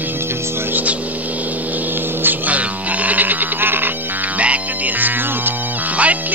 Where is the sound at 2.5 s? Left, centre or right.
Right.